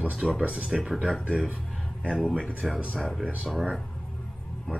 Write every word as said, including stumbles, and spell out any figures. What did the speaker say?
Let's do our best to stay productive, and we'll make it to the other side of this, all right?